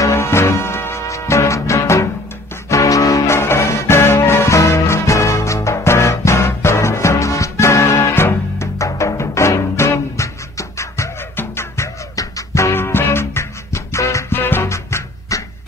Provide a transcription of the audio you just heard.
(no speech)